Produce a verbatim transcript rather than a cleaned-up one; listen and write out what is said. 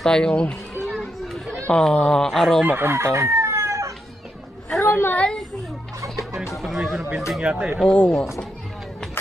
Tayong ah, Aroma Compound. Aroma. Ito yung continuation ng building yata eh. Oo nga.